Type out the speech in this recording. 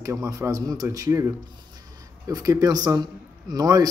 Que é uma frase muito antiga, eu fiquei pensando, nós